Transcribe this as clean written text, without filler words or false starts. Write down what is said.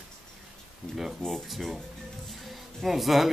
для хлопців. Ну, взагалі.